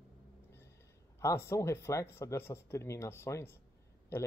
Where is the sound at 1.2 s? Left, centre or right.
Left.